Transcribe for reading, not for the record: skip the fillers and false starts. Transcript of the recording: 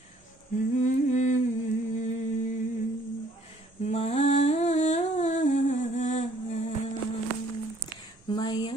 माया।